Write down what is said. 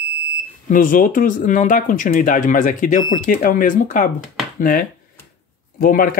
Nos outros não dá continuidade, mas aqui deu porque é o mesmo cabo, né? Vou marcar.